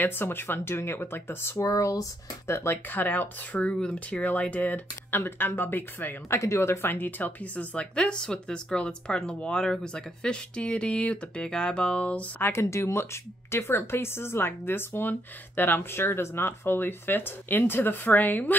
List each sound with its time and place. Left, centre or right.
0.0 s speech: left
1.7 s speech: left
2.5 s speech: left
3.7 s a woman's voice: centre
4.2 s speech: left
6.3 s a woman's voice: left
12.4 s speech: left